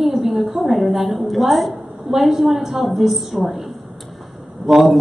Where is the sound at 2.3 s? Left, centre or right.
Centre.